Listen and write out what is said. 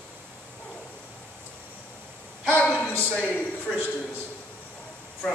How do you save Christians from